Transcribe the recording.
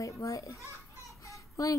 Wait, what? Going.